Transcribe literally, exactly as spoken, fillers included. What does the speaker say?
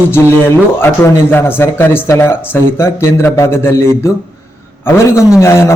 ಜಿಲ್ಲೆಯಲ್ಲೂ ಆಟೋ ನಿಲ್ದಾಣ ಸರ್ಕಾರಿ ಸ್ಥಳ ಸಹಿತ ಕೇಂದ್ರ ಭಾಗದಲ್ಲೇ ಇದ್ದು, ಅವರಿಗೊಂದು ನ್ಯಾಯ.